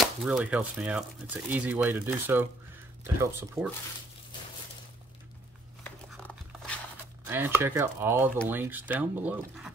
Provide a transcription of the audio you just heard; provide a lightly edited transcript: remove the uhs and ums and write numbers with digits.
Really helps me out. It's an easy way to do so to help support. And check out all the links down below.